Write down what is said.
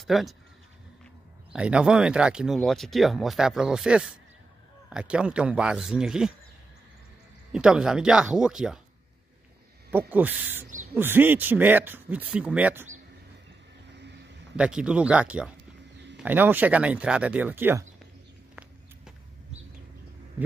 Bastante. Aí nós vamos entrar aqui no lote aqui, ó, mostrar pra vocês. Aqui tem um barzinho aqui. Então, meus amigos, a rua aqui, ó. Poucos, uns 20 metros, 25 metros daqui do lugar aqui, ó. Aí nós vamos chegar na entrada dele aqui, ó.